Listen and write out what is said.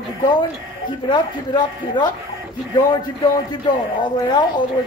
Keep going. Keep it up, keep it up, keep it up. Keep going, keep going, keep going. All the way out, all the way.